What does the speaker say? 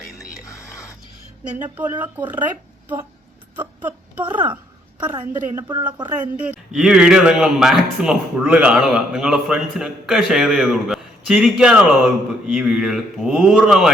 നിന്നെപ്പോലുള്ള കുറേ പറ പറ എന്തൊരു എന്നെപ്പോലുള്ള കുറേ എന്തേ. ഈ വീഡിയോ നിങ്ങൾ മാക്സിമം ഫുള്ള് കാണുക, നിങ്ങളുടെ ഫ്രണ്ട്സിനൊക്കെ ഷെയർ ചെയ്ത് കൊടുക്കുക. ചിരിക്കാനുള്ള വകുപ്പ് ഈ വീഡിയോയിൽ പൂർണ്ണമായി.